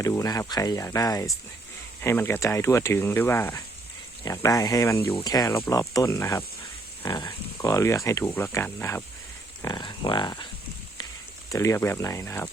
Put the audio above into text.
ดูนะครับ ใครอยากได้ ให้มันกระจายทั่วถึงหรือว่า อยากได้ให้มันอยู่แค่รอบๆต้นนะครับ ก็เลือกให้ถูกแล้วกันนะครับ ว่า จะเลือกแบบไหนนะครับ